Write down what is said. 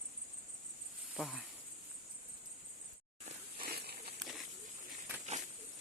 Pa.